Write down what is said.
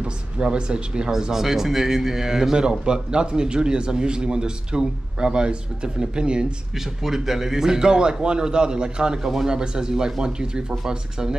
Rabbis say it should be horizontal. So it's in the middle, but nothing in Judaism. Usually, when there's two rabbis with different opinions, you should put it there like this. We go like one or the other. Like Hanukkah, one rabbi says you light 1, 2, 3, 4, 5, 6, 7,